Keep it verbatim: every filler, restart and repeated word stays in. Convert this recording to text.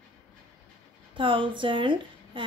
thousand.